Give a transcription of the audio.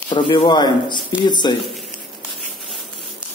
Пробиваем спицей.